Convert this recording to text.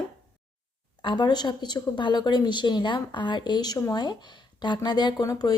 আবারও সব কিছু খুব ভালো করে মিশিয়ে নিলাম। আর এই সময় ঢাকনা দেওয়ার কোনো প্রয়োজন।